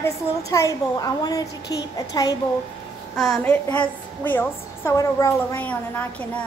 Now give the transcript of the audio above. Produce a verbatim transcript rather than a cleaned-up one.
This little table, I wanted to keep a table. Um, it has wheels, so it'll roll around and I can uh,